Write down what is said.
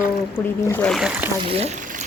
20 দিন জলটা থাকবে।